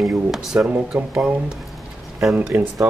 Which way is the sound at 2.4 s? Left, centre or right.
Right.